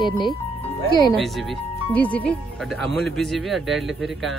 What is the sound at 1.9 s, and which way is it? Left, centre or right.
A man's voice, centre.